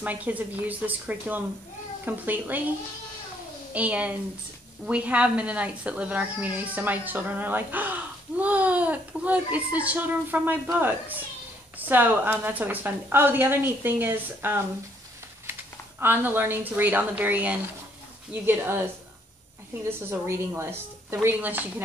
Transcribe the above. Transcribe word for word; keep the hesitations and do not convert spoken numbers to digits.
My kids have used this curriculum completely, and we have Mennonites that live in our community, so my children are like, oh, look, look, it's the children from my books. So um, that's always fun. Oh, the other neat thing is um, on the Learning to Read, on the very end, you get a, I think this is a reading list. The reading list you can